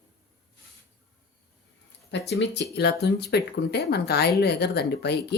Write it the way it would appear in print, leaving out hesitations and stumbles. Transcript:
పచ్చిమిర్చి ఇలా తుంచి పెట్టుకుంటే మనకు ఆయిల్లో ఎగరదండి పైకి.